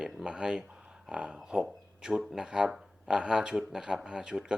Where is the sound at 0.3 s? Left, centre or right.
Centre.